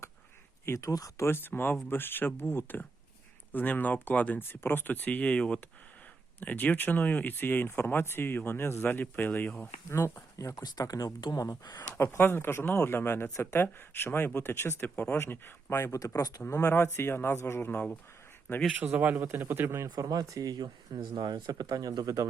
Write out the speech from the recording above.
І тут хтось мав би ще бути з ним на обкладинці. Просто цією от дівчиною і цією інформацією вони заліпили його. Ну, якось так необдумано. Обкладинка журналу для мене — це те, що має бути чистий, порожній, має бути просто нумерація, назва журналу. Навіщо завалювати непотрібною інформацією? Не знаю. Це питання до видавництва.